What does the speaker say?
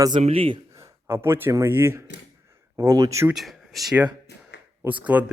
На землі, а потім її волочуть ще у склади.